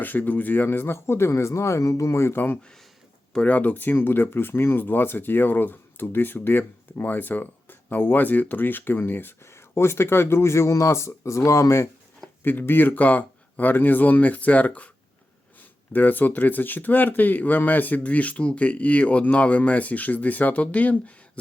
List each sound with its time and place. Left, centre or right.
0.0 s speech: left
12.4 s speech: left
15.9 s speech: left